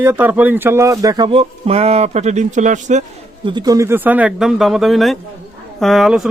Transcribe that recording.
তারপর ইনশাল্লাহ দেখাবো। মায়া পেটে ডিম চলে আসছে, যদি কেউ নিতে চান একদম দামাদামি নাই, আলোচনা।